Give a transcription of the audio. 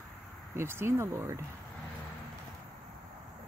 We have seen the Lord.